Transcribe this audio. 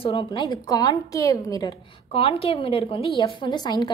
வரும் அப்படின்னா இது concave mirror. Concave மிரருக்கு வந்து எஃப் வந்து சைன்.